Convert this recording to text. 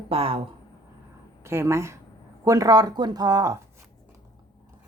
เปล่า โอเคไหมควรรอหรือควรพอ